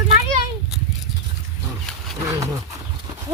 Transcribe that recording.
મારી.